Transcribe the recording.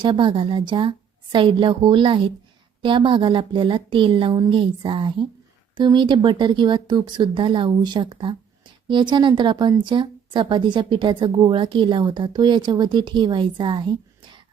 भागाला ज्या साईडला होल आहेत त्या भागाला आपल्याला तेल लावून घ्यायचं आहे. तुम्ही इथे बटर किंवा तूपसुद्धा लावू शकता. याच्यानंतर आपण ज्या चपातीच्या पिठाचा गोळा केला होता तो याच्यावरती ठेवायचा आहे.